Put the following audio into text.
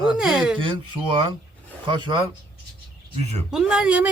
Bu ne? Zeytin, soğan, kaşar, üzüm. Bunlar yemek.